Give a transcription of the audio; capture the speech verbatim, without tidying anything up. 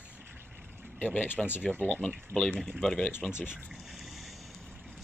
It'll be expensive, your allotment, believe me, very, very expensive.